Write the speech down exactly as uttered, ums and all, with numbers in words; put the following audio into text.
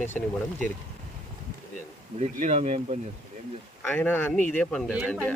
ఇవ్వడం జరిగింది. ఇప్పుడు ఇడ్లీ రామ్ ఏం పని చేస్తాడు? ఏం చేస్తాడు? ఆయన అన్ని ఇదే పని లేదండి.